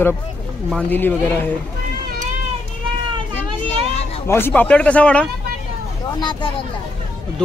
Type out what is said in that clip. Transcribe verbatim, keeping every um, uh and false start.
तरफ मांदिली वगैरह है. मावशी, पापलेट कसा वाडा? दोन हजाराला.